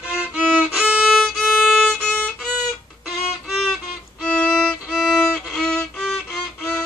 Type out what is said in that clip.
(no speech)